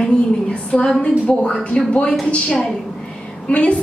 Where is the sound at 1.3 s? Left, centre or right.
Centre.